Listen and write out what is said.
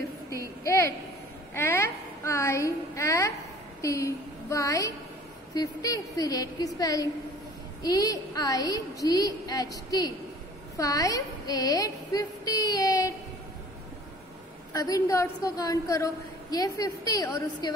58, FIFTY 50, फिर 8 की spelling EIGHT, 5 8 58। अब इन डॉट्स को काउंट करो, ये 50 और उसके।